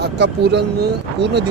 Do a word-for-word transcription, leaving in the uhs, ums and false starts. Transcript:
अख्खा पूर्ण पूर्ण.